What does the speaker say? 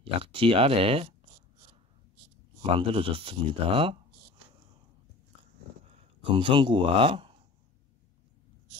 약지 아래 만들어졌습니다. 금성구와.